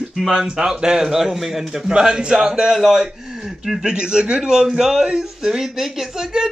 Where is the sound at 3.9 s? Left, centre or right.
Right.